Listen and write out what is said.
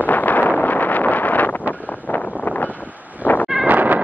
(no speech)